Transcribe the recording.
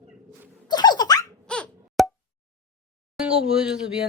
거 보여줘서 미안.